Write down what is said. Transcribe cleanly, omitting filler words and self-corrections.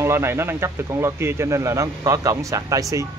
Con loa này nó nâng cấp từ con loa kia cho nên là nó có cổng sạc Type C.